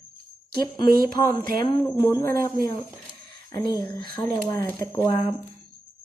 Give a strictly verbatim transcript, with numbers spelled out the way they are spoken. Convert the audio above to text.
กิฟมีพร้อมแถมลูกหมุนมานะครับพี่น้อง อันนี้เขาเรียกว่าตะกัวครับ